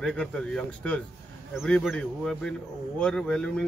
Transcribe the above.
कार्यकर्ते, youngsters, everybody who have been overwhelming.